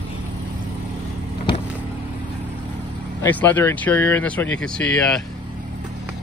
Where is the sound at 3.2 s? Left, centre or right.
Centre.